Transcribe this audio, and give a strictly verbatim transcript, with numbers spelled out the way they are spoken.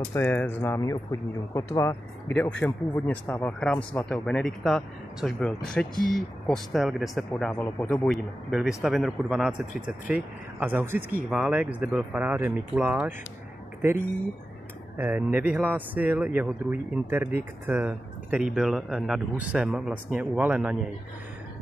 To je známý obchodní dům Kotva, kde ovšem původně stával chrám svatého Benedikta, což byl třetí kostel, kde se podávalo pod obojím. Byl vystavěn roku dvanáct set třicet tři a za husitských válek zde byl farářem Mikuláš, který nevyhlásil jeho druhý interdikt, který byl nad Husem vlastně uvalen na něj.